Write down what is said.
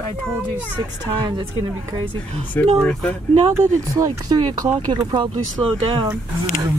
I told you 6 times it's going to be crazy. Is it worth it? Now that it's like 3 o'clock, it'll probably slow down. This is the